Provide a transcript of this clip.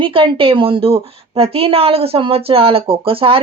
దీనికంటే ముందు ప్రతి 4 సంవత్సరాలకు ఒక్కసారి.